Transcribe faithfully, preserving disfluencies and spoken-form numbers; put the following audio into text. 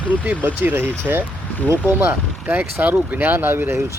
સંસ્કૃતિ બચી રહી છે, લોકોમાં કાંઈક સારું જ્ઞાન આવી રહ્યું છે.